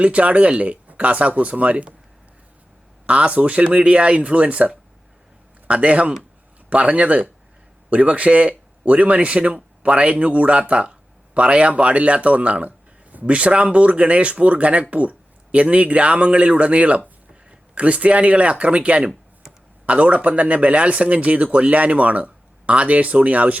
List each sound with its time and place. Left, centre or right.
0.0 s speech: right
3.1 s speech: right